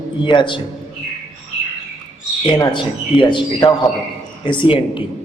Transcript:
ই আছে, এন আছে, টি আছে, এটাও হবে ACNT।